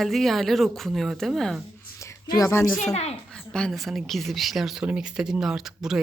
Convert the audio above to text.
Geldiği yerler okunuyor, değil mi? Rüya, ben de sana gizli bir şeyler söylemek istediğimde artık buraya.